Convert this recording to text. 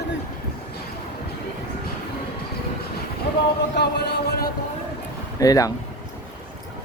Baka magkawala-wala tayo. Ayun lang.